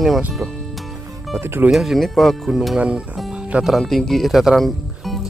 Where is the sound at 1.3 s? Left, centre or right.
Right.